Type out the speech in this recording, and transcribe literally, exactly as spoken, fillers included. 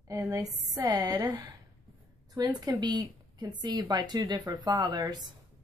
And they said twins can be conceived by two different fathers.